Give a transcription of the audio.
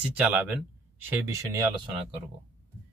চালাবেন সেই বিষয় নিয়ে আলোচনা করব।